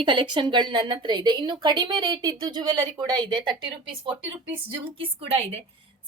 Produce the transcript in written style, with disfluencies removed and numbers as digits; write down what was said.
ಕಲೆಕ್ಷನ್ಗಳು ನನ್ನ ಹತ್ರ ಇದೆ. ಇನ್ನು ಕಡಿಮೆ ರೇಟ್ ಇದ್ದು ಜುವೆಲರಿ ಕೂಡ ಇದೆ. 30 ರುಪೀಸ್, 40 ರುಪೀಸ್ ಜುಮ್ಕಿಸ್ ಕೂಡ ಇದೆ.